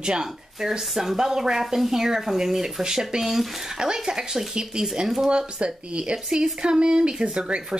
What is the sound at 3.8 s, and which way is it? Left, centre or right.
Speech, centre.